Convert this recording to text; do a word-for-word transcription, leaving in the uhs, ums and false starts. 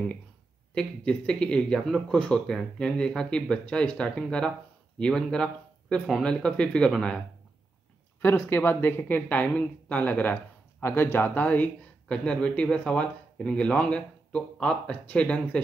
ठीक, जिससे कि एग्जामिनर खुश होते हैं। यानी देखा कि बच्चा स्टार्टिंग करा, गिवन करा, फिर फॉर्मूला लिखा, फिर फिगर बनाया। फिर उसके बाद देखें कि टाइमिंग कितना लग रहा है। अगर ज़्यादा ही कंजर्वेटिव है सवाल, यानी कि लॉन्ग है, तो आप अच्छे ढंग से।